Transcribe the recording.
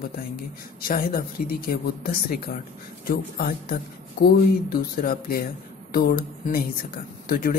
बताएंगे शाहिद अफरीदी के वो 10 रिकॉर्ड जो आज तक कोई दूसरा प्लेयर तोड़ नहीं सका। तो जुड़े।